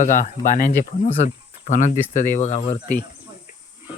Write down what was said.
बघा, बाण्यांचे फणस फणस दिसतात हे बघा वरती.